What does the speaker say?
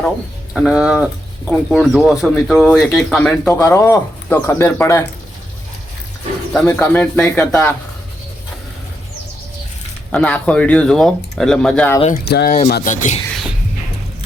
અને કોણ કોણ જુઓ છો મિત્રો, એક એક કમેન્ટ તો કરો તો ખબર પડે. તમે કમેન્ટ નહીં કરતા. અને આખો વિડીયો જુઓ એટલે મજા આવે. જય માતાજી.